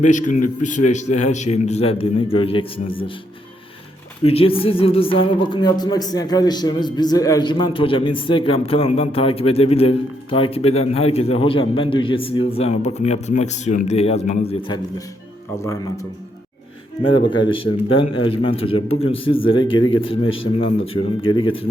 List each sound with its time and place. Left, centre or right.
0.0 s a man's voice: left
4.2 s speech: left
15.6 s a man's voice: centre